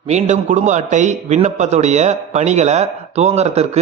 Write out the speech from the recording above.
மீண்டும் குடும்ப அட்டை விண்ணப்பத்துடைய பணிகளை துவங்குறதற்கு.